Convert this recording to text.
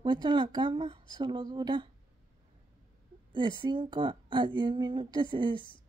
Puesto en la cama solo dura de 5 a 10 minutos.